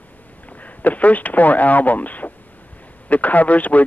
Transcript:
The first four albums, the covers were